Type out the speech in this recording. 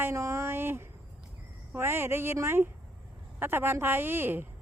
หน่อย ไว้ได้ยินไหม รัฐบาลไทย